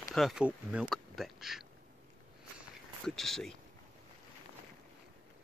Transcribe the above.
Purple milk vetch. Good to see.